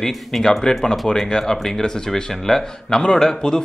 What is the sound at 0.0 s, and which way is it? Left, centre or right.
Speech, centre.